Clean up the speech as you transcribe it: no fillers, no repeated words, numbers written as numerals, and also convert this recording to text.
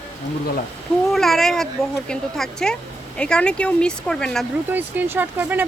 আঙ্গুর কালার। ফুল 2.5 হাত বহর কিন্তু থাকছে, এই কারণে কেউ মিস করবেন না, দ্রুত স্ক্রিনশট করবেন।